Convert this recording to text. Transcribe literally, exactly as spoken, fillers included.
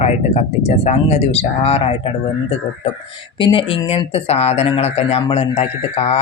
കത്തിച്ച സംഗതി ഉഷാറായിട്ടാണ് വെന്ത് കിട്ടും. പിന്നെ ഇങ്ങനത്തെ സാധനങ്ങളൊക്കെ നമ്മൾ ഉണ്ടാക്കിയിട്ട്.